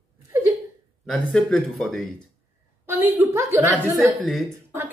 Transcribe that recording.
Na the same plate we for dey eat. Honey, you pack your rice. Na the same plate. Pack.